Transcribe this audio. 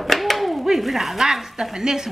Ooh, we got a lot of stuff in this